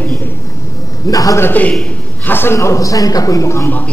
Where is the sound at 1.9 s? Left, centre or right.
Left.